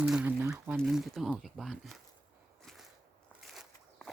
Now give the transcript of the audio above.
งานนะ วันนึงจะต้องออกจากบ้านนะ